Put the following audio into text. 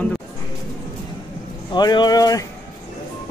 अरे अरे अरे।